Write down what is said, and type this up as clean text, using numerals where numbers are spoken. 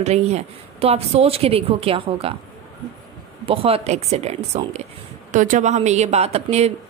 रही हैं, तो आप सोच के देखो क्या होगा, बहुत एक्सीडेंट्स होंगे। तो जब हम ये बात अपने